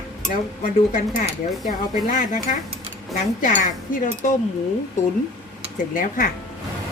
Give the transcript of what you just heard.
แล้วมาดูกันค่ะ เดี๋ยวจะเอาไปราดนะคะ หลังจากที่เราต้มหมูตุ๋นเสร็จแล้วค่ะ